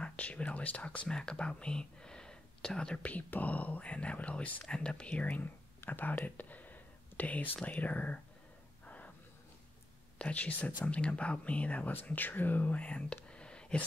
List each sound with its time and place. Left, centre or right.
0.0 s speech: centre
5.1 s speech: left
6.2 s whispering: left
7.6 s speech: left
8.8 s gasp: left
10.1 s speech: centre